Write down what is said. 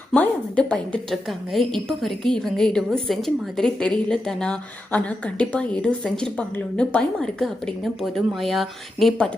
மாயா வந்து பயந்துட்டு இருக்காங்க. இப்போ வரைக்கும் இவங்க எதுவும் செஞ்ச மாதிரி தெரியல தானா, ஆனால் கண்டிப்பாக எதுவும் செஞ்சிருப்பாங்களோன்னு பயமா இருக்கு அப்படின்னு போதும் மாயா நீ.